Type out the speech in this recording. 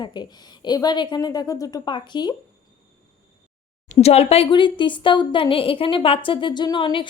থাকে। এবার এখানে দেখো দুটো পাখি। জলপাইগুড়ির তিস্তা উদ্যানে এখানে বাচ্চাদের জন্য অনেক।